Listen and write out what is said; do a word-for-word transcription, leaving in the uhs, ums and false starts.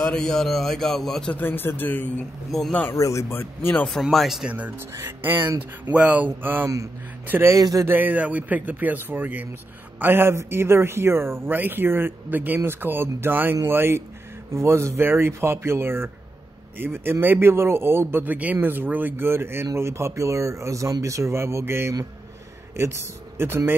Yada yada, I got lots of things to do. Well, not really, but, you know, from my standards. And, well, um, today is the day that we pick the P S four games. I have either here, right here, the game is called Dying Light. It was very popular. It, it may be a little old, but the game is really good and really popular, a zombie survival game. It's, it's amazing.